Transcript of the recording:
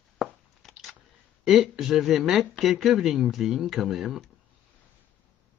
Et je vais mettre quelques bling bling quand même.